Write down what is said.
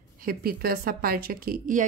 Repito essa parte aqui, e aí.